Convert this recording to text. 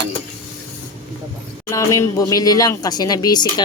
Namin bumili lang kasi na busy.